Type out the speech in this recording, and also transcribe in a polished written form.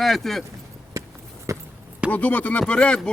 Знаєте, продумати наперед, бо.